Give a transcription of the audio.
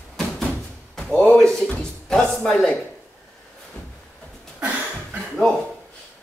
Always take this past my leg. No.